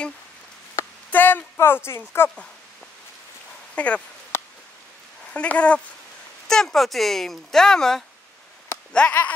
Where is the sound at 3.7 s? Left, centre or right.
Centre.